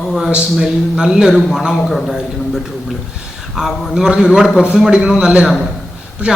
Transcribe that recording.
Smell, നല്ലൊരു മണമൊക്കെ ഉണ്ടായിരിക്കണം ബെഡ്റൂമിൽ. എന്ന് പറഞ്ഞ് ഒരുപാട് പെർഫ്യൂം അടിക്കണമെന്നല്ല ഞാൻ പറഞ്ഞത്. പക്ഷേ.